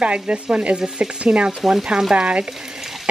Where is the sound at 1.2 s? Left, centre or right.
Right.